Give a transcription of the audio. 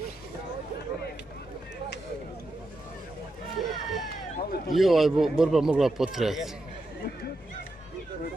I ova je borba mogla potrajati.